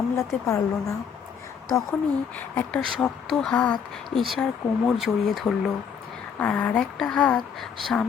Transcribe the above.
সামলাতে পারল না। তখনই একটা শক্ত হাত ঈশার কোমর জড়িয়ে ধরল, আর একটা হাত।